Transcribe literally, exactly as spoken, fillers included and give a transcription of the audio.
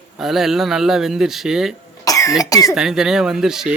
அதெல்லாம் எல்லாம் நல்லா வெந்துருச்சு. லெக் பீஸ் தனித்தனியாக வந்துருச்சு.